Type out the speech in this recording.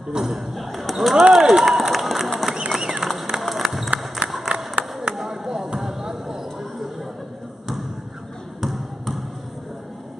Get in there. All right.